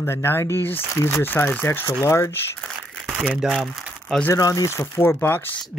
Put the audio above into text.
The 90s. These are sized extra large. And I was in on these for $4.